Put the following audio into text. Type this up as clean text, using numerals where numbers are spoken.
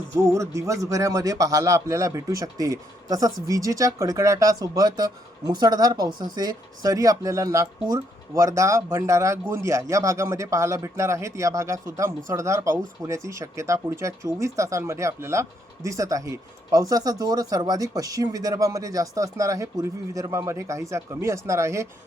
जोर दिवसभरामध्ये पाहायला आपल्याला भेटू शकते. तसंच विजेच्या कडकडाटासोबत मुसळधार पावसाचे सरी आपल्याला नागपूर, वर्धा, भंडारा, गोंदिया या भागामध्ये पाहायला भेटणार आहेत. या भागात सुद्धा मुसळधार पाऊस होण्याची शक्यता पुढच्या 24 तासांमध्ये आपल्याला दिसत आहे. पावसाचा जोर सर्वाधिक पश्चिम विदर्भामध्ये जास्त असणार आहे, पूर्वी विदर्भामध्ये काहीसा कमी असणार आहे.